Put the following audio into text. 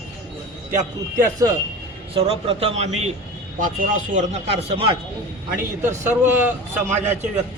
त्या कृत्याचं सर्वप्रथम आम्ही पाचोरा सुवर्णकार समाज आणि इतर सर्व समाजाचे व्यक्ती.